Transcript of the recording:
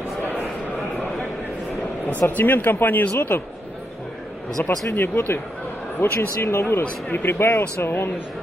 Ассортимент компании «Изота» за последние годы очень сильно вырос, и прибавился он